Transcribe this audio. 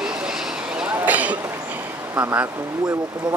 Mamá, huevo, ¿cómo va?